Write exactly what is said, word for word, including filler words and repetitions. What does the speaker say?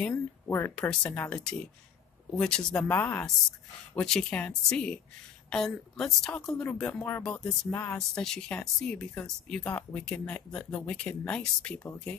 Inward personality, which is the mask, which you can't see. And let's talk a little bit more about this mask that you can't see, because you got wicked, ni- the, the wicked nice people, okay?